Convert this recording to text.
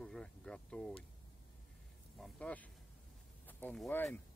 Уже готовый. Монтаж онлайн.